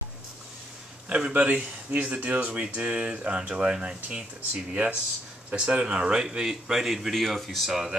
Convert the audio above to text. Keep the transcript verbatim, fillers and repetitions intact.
Hi everybody, these are the deals we did on July nineteenth at C V S. As I said in our Rite Aid video, if you saw that.